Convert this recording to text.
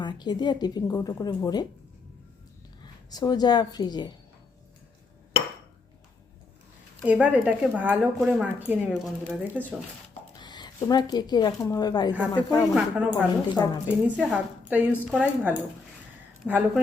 মাখিয়ে দিয়ে টিফিন কৌটো করে ভরে সোজা ফ্রিজে। এবার এটাকে ভালো করে মাখিয়ে নেবে বন্ধুরা, দেখেছো? তোমরা কে কে এরকমভাবে বাড়িতে হাতে করেই মাখানো ভালো, সব জিনিসে হাতটা ইউজ করাই ভালো। ভালো করে।